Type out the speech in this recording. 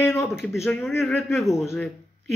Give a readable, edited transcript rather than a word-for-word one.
Perché bisogna unire le due cose.